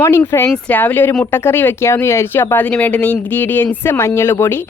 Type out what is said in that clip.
Morning friends, രാവിലെ ഒരു മുട്ടക്കറി വെക്കാമെന്ന് വിചാരിച്ചു. അപ്പോൾ അതിന് വേണ്ടുന്ന ഇൻഗ്രീഡിയൻസ് മഞ്ഞൾ പൊടി,